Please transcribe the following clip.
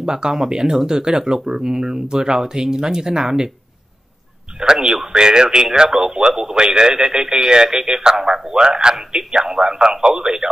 Bà con mà bị ảnh hưởng từ cái đợt lụt vừa rồi thì nó như thế nào anh Điệp? Rất nhiều. Về riêng cái góc độ của về cái phần mà của anh tiếp nhận và anh phân phối về cho.